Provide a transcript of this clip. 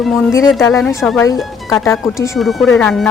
মন্দিরের দালানে সবাই কাটাকুটি শুরু করে রান্না।